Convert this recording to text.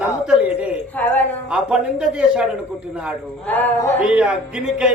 నమ్ముతలేడే, అపనింద చేశాడనుకుంటున్నాడు. ఈ అగ్నికై.